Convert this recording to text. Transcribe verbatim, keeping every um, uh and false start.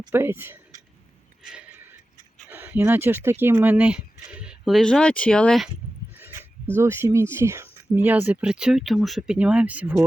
Капець. Іначе ж такі ми не лежачі, але зовсім інші м'язи працюють, тому що піднімаємося вгору.